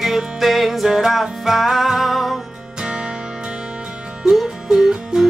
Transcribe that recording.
Good things that I found. Ooh, ooh, ooh.